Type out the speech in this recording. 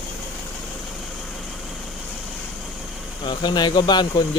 ข้างในก็บ้านคนเย